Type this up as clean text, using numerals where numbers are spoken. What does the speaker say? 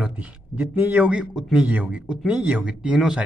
होती, जितनी ये होगी उतनी ये होगी, उतनी ये होगी, तीनों साइड।